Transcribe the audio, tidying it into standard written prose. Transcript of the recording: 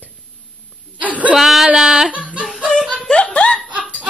Hvala.